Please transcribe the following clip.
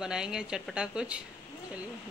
बनाएंगे चटपटा कुछ। चलिए।